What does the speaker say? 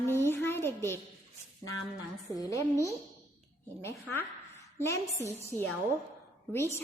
นี้ให้เด็กๆนำหนังสือเล่มนี้ เห็นไหมคะ เล่มสีเขียววิช